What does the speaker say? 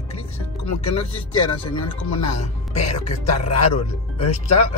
Clics, como que no existiera, señores, como nada. Pero que está raro. Está